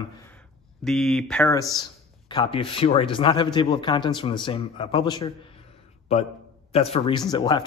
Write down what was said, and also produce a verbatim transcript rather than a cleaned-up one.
The Paris copy of Fiore does not have a table of contents from the same uh, publisher, but that's for reasons that we'll have to